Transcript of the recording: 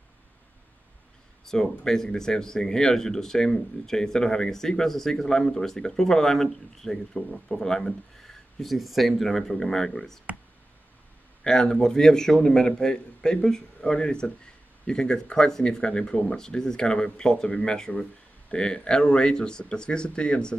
So basically the same thing here, you do the same, instead of having a sequence alignment or a sequence profile alignment, you take a profile alignment using the same dynamic programming algorithm. And what we have shown in many papers earlier is that you can get quite significant improvements. So this is kind of a plot that we measure the error rate or specificity and